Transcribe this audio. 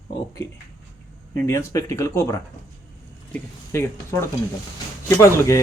Okay, Indian spectacle cobra. ठीक आहे, ठीक आहे, सोडा तुम्ही त्याला. ते बाजूला घे.